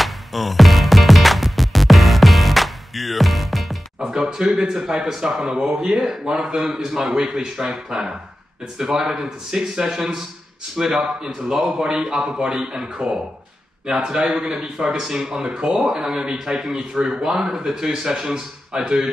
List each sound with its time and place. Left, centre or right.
0.0 s music: centre
4.1 s a man's voice: centre